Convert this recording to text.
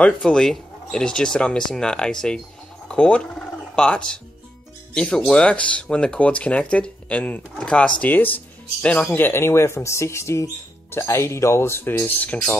Hopefully, it is just that I'm missing that AC cord, but if it works when the cord's connected and the car steers, then I can get anywhere from $60 to $80 for this controller.